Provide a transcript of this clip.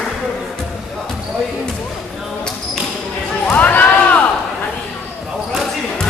Buono!